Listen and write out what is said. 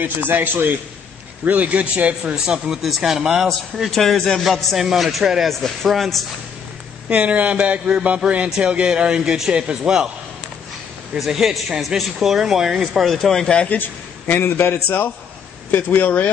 Which is actually really good shape for something with this kind of miles. Rear tires have about the same amount of tread as the fronts. And around back, rear bumper and tailgate are in good shape as well. There's a hitch, transmission cooler, and wiring as part of the towing package. And in the bed itself, fifth wheel rail.